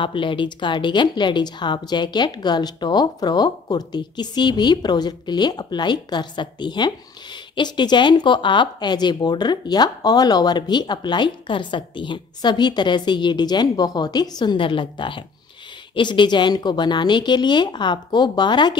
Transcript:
आप ladies cardigan, ladies half jacket, girls top, frock, kurti किसी भी प्रोजेक्ट के लिए अप्लाई कर सकती हैं। इस डिजाइन को आप as a border या ऑल ओवर भी अप्लाई कर सकती हैं। सभी तरह से ये डिजाइन बहुत ही सुंदर लगता है। इस डिजाइन को बनाने के लिए आपको 12 के